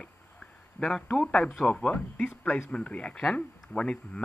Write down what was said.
There are two types of displacement reaction. One is